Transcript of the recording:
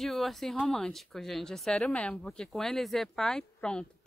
Assim, romântico, gente. É sério mesmo, porque com eles é pai, pronto.